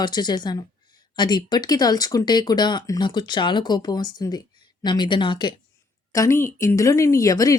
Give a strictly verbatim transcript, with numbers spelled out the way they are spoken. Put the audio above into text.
Torture చేశాను. అది ఇప్పటికీ తలుచుకుంటే కూడా నాకు చాలా కోపం వస్తుంది నా మీద నాకే. కానీ ఇందులో నేను ఎవరు.